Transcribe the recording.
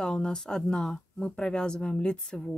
У нас одна, мы провязываем лицевой.